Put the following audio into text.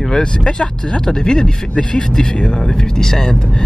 Esatto, esatto, dei video di 50 Cent.